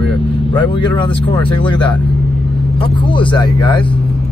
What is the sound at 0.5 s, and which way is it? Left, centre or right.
Speech, centre.